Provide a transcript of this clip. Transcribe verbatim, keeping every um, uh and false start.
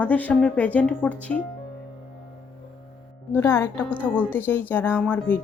তোমাদের সামনে প্রেজেন্ট করছি। বন্ধুরা, আরেকটা কথা বলতে চাই, যারা আমার ভিডিও।